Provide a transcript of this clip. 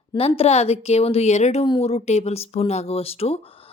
ನಂತರ ಅದಕ್ಕೆ ಒಂದು 2-3 ಟೇಬಲ್ ಸ್ಪೂನ್ ಆಗುವಷ್ಟು.